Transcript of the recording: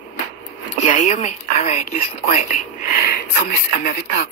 You hear me? Alright, listen quietly. So mi have to talk.